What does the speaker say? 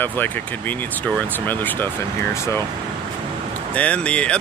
Have like a convenience store and some other stuff in here. So, and the